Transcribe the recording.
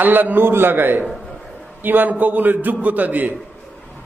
আল্লাহ নূর লাগায়, ইমান কবুলের যোগ্যতা দিয়ে।